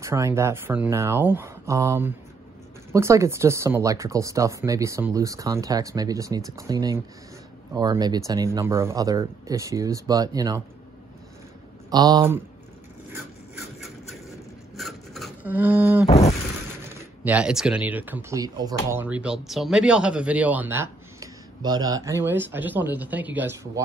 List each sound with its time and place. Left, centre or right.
0.0 s speech: centre
11.9 s speech: centre
13.8 s vehicle: centre
14.8 s a sound: centre
16.1 s a sound: centre
17.2 s speech: centre